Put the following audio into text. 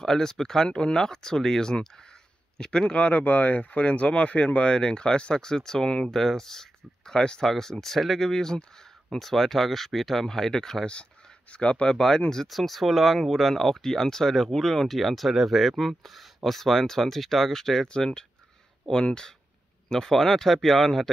Alles bekannt und nachzulesen. Ich bin gerade vor den Sommerferien bei den Kreistagssitzungen des Kreistages in Celle gewesen und 2 Tage später im Heidekreis. Es gab bei beiden Sitzungsvorlagen, wo dann auch die Anzahl der Rudel und die Anzahl der Welpen aus 22 dargestellt sind. Und noch vor anderthalb Jahren hat